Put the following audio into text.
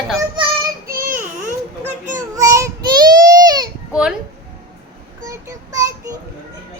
कोण?